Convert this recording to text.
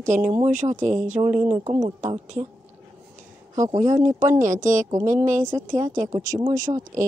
Ces nws muaj zog ces zoo li nws kuj mus tau thiab. Ho kuv yog niag poj niam ces kuv me me xwb thiab ces kuv tsis muaj zog es.